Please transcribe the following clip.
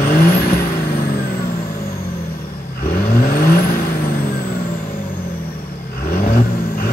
(no speech)